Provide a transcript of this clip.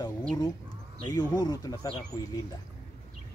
Uhuru, na hiyo uhuru tunataka kuilinda.